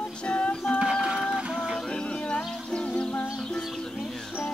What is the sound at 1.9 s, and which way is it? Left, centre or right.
Music, left.